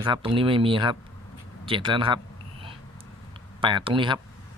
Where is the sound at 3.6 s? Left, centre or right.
Centre.